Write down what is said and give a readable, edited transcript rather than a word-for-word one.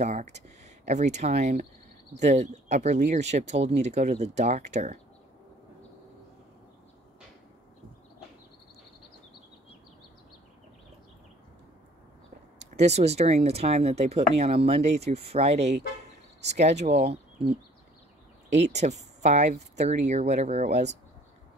Docked every time the upper leadership told me to go to the doctor. This was during the time that they put me on a Monday through Friday schedule, 8 to 5:30 or whatever it was.